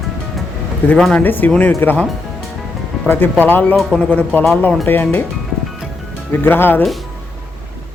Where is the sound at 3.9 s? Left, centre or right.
Left.